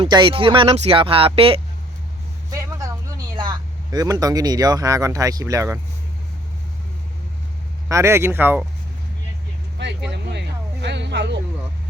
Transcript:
ใจถือมานำเสื้อผ้าเป๊ะ เป๊ะมันก็ต้องอยู่นี่ล่ะ เออ มันต้องอยู่นี่ เดี๋ยวหาก่อน ถ่ายคลิปแล้วก่อน มาเด้อ กินข้าว ไม่กินน้ำมือนี่ ไม่กินข้าวลูก